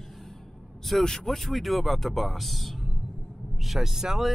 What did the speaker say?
So what should we do about the bus? Should I sell it?